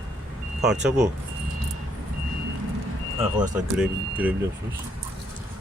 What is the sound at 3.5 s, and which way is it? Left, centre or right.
Speech, centre.